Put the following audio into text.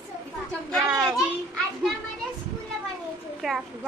আজকে আমাদের স্কুলে বানিয়েছে। ক্রাফট।